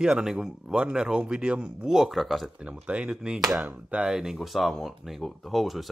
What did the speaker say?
Hieno niin kuin Warner Home Video vuokrakasettina, mutta ei nyt niinkään, tää ei niin kuin saa mun niin kuin housuissa.